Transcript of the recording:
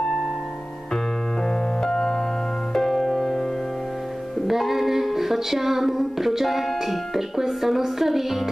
Bene, facciamo progetti per questa nostra vita.